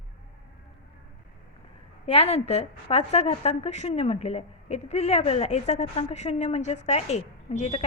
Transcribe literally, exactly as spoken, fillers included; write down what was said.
यानंतर पाचचा घातांक शून्य म्हटलेलं आहे. इथे दिले आपल्याला एचा घातांक शून्य म्हणजेच काय? ए. म्हणजे इथं काय?